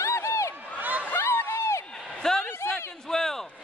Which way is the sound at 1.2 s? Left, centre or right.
Left.